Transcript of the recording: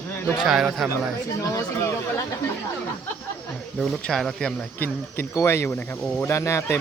ลูกชายเราทำอะไร ดูลูกชายเราเตรียมอะไร กินกล้วยอยู่นะครับ โอ้ด้านหน้าเต็ม